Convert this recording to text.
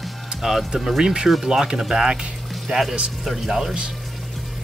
The Marine Pure block in the back, that is $30.